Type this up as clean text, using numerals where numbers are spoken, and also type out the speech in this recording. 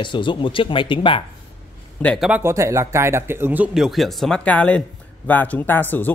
Sử dụng một chiếc máy tính bảng để các bác có thể là cài đặt cái ứng dụng điều khiển Smart Car lên và chúng ta sử dụng.